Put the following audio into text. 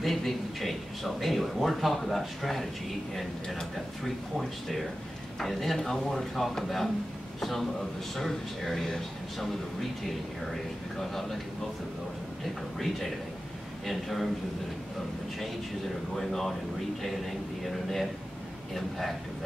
Big, big changes. So anyway, I want to talk about strategy, and I've got 3 points there. And then I want to talk about some of the service areas and some of the retailing areas, because I look at both of those, in particular retailing, in terms of the changes that are going on in retailing, the internet impact of